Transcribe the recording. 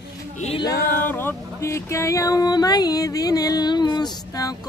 إلى ربك يومئذ المستقر.